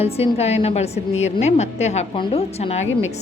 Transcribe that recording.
ಹಲಸಿನಕಾಯಿನ ಬಳಸಿದ ನೀರನ್ನೇ ಮತ್ತೆ ಹಾಕ್ಕೊಂಡು ಚೆನ್ನಾಗಿ ಮಿಕ್ಸ್.